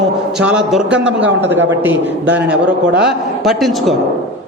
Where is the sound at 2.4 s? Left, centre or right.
Centre.